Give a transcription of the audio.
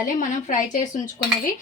మనం ఫ్రై చేసి ఉంచుకున్నవి.